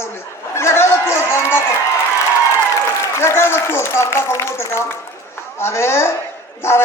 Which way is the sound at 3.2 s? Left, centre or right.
Left.